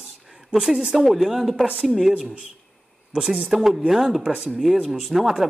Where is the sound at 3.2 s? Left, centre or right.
Centre.